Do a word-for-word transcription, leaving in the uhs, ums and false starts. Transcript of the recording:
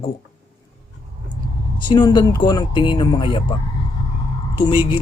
Sinundan ko ng tingin ang mga yapak. Tumigil.